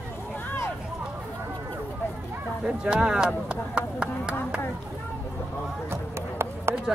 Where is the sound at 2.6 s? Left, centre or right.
Centre.